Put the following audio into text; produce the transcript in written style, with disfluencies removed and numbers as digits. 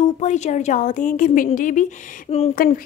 ऊपर ही चढ़ जाते हैं कि भिंडी भी।